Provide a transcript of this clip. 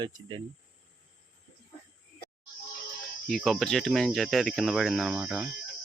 వచ్చిద్దని. ఈ కొబ్బరి చెట్టు మీద నుంచి అయితే అది కింద పడింది అనమాట.